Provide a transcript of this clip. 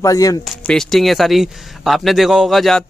पास ये पेस्टिंग है सारी, आपने देखा होगा।